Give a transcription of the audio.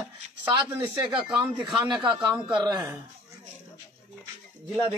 सात निश्चय का काम दिखाने का काम कर रहे हैं। जिला।